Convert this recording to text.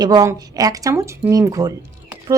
এবং 1 চামচ নিম খোল।